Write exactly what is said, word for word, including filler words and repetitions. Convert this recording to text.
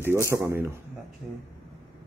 Veintiocho caminos. Sí.